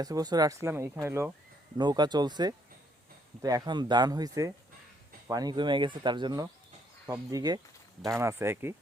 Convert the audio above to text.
গেছে বছর আসছিলাম, এখানে হলো নৌকা চলছে, তো এখন ধান হয়েছে, পানি কমে গেছে, তার জন্য সব দিকে ধান আছে একই।